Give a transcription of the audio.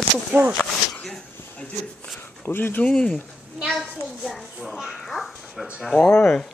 What the fuck? Yeah, I did. What are you doing? Now to yourself. Why?